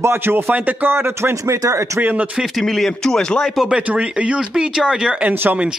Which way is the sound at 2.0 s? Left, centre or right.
Right.